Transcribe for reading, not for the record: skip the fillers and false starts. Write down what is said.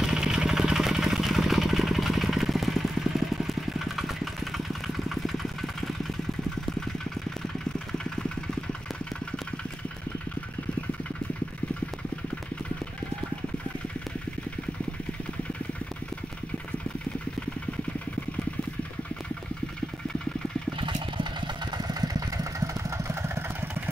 (no speech)